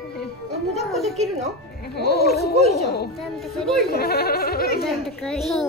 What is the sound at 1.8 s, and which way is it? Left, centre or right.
Music, left.